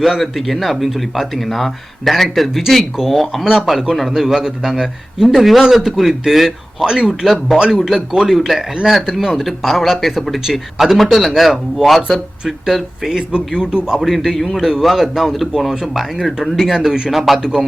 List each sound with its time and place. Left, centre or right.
0.0 s a man's voice: centre
9.2 s a man's voice: centre; by 13.9 s right
13.9 s speech: centre
14.6 s a man's voice: centre
16.7 s a man's voice: centre